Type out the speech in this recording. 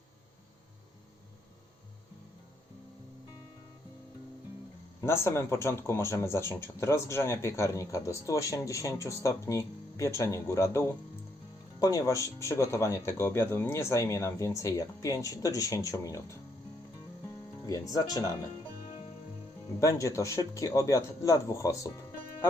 Na samym początku możemy zacząć od rozgrzania piekarnika do 180 stopni, pieczenie góra-dół, ponieważ przygotowanie tego obiadu nie zajmie nam więcej jak 5 do 10 minut. Więc zaczynamy. Będzie to szybki obiad dla dwóch osób. A